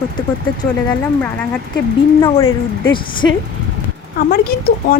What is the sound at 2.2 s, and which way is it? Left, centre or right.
Speech, centre.